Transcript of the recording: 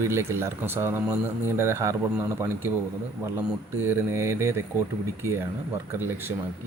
വീട്ടിലേക്ക് എല്ലാവർക്കും സ്വാഗതം. നമ്മളിന്ന് നീണ്ടകര ഹാർബറിൽ നിന്നാണ് പണിക്ക് പോകുന്നത്. വള്ളം മുട്ട് കയറി നേരെ തെക്കോട്ട് പിടിക്കുകയാണ് വർക്കർ ലക്ഷ്യമാക്കി.